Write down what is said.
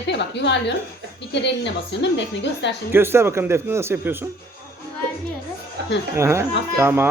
Bak yuvarlıyorum. Bir kere eline basıyorsun değil mi Defne? Göster şimdi. Göster bakalım Defne, nasıl yapıyorsun? Yuvarlıyoruz. Aha, tamam.